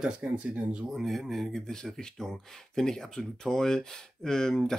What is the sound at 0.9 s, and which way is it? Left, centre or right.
Speech, centre.